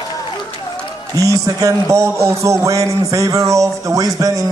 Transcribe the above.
The second bout also went in favor of the waistband in